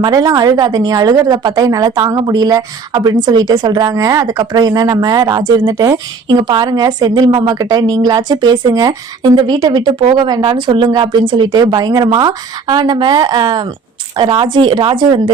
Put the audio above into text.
மாதிரிலாம் அழுகாத, நீ அழுகிறத பார்த்தா என்னால் தாங்க முடியல அப்படின்னு சொல்லிட்டு சொல்றாங்க. அதுக்கப்புறம் என்ன நம்ம ராஜு இருந்துட்டு, இங்க பாருங்க செந்தில் மாமா கிட்ட நீங்களாச்சும் பேசுங்க, இந்த வீட்டை விட்டு போக வேண்டாம்னு சொல்லுங்க அப்படின்னு சொல்லிட்டு பயங்கரமா நம்ம ராஜு வந்து.